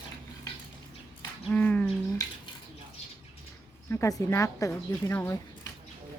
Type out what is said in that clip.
มันก็สิหนักเติบอยู่พี่น้องเอ้ย